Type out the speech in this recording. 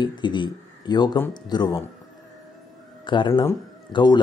திதி, யோகம் துருவம், கரணம் கௌள.